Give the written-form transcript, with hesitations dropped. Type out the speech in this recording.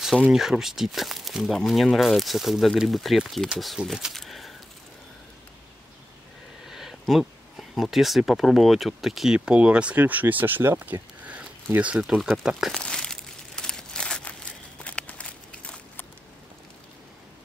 Он не хрустит. Да, мне нравится, когда грибы крепкие косули. Ну, вот если попробовать вот такие полураскрывшиеся шляпки, если только так.